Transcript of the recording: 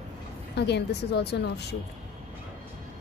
Again, this is also an offshoot.